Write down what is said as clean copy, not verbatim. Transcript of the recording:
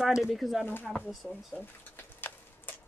Because I don't have this one, so.